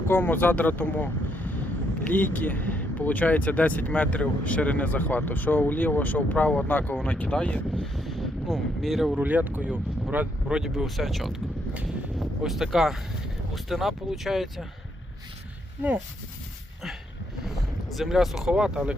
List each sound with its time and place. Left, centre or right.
0.1 s speech: left
6.7 s speech: left
7.0 s speech: left
7.8 s speech: centre
9.1 s speech: right
10.5 s speech: centre
10.8 s speech: centre
12.5 s speech: centre
17.9 s speech: centre